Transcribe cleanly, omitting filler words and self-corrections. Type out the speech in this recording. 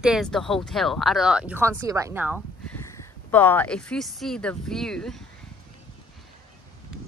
There's the hotel. I don't know, you can't see it right now, but if you see the view,